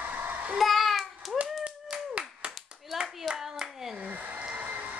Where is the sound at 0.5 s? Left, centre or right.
Centre.